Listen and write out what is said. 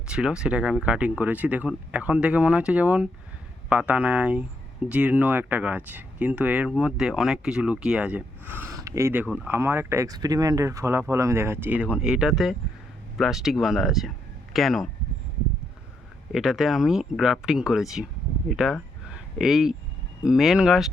ছিল, সেটাকে আমি কাটিং করেছি। দেখুন, এখন দেখে মনে হচ্ছে যেমন পাতা নাই, জীর্ণ একটা গাছ, কিন্তু এর মধ্যে অনেক কিছু লুকিয়ে আছে। এই দেখুন, আমার একটা এক্সপেরিমেন্টের ফলাফল আমি দেখাচ্ছি। এই দেখুন, এইটাতে প্লাস্টিক বাঁধা আছে কেন? এটাতে আমি গ্রাফটিং করেছি। এটা এই মেন গাছ।